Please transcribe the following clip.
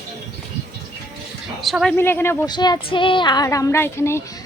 সবাই মিলে এখানে বসে আছে, আর আমরা এখানে।